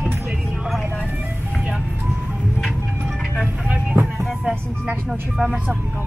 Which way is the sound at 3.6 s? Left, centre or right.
Centre.